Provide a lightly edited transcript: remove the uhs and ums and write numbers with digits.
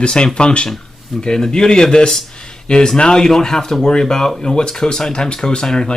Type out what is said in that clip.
The same function. Okay, and the beauty of this is now you don't have to worry about, what's cosine times cosine or anything.